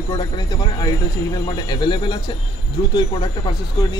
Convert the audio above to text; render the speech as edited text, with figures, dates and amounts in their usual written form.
প্রোডাক্টটা নিতে পারেন। আর এটা হচ্ছে হিমেল মার্টে অ্যাভেলেবেল আছে, দ্রুত এই প্রোডাক্টটা পারচেস করে নিয়ে।